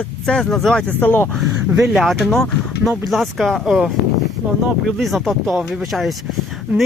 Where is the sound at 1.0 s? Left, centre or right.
Left.